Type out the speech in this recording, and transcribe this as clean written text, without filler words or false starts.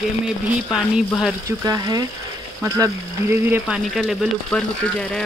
में भी पानी भर चुका है, मतलब धीरे धीरे पानी का लेवल ऊपर होते जा रहा है।